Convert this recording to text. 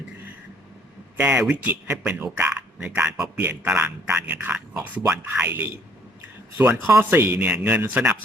แก้วิกฤตให้เป็นโอกาสในการปรับเปลี่ยนตารางการแข่งขันของฟุตบอลไทยลีก ส่วนข้อ 4 เนี่ยเงินสนับ